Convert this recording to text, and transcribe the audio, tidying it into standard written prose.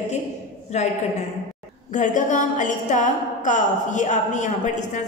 के राइट करना है। घर का काम अलिफ ता काफ, ये आपने यहाँ पर इस तरह।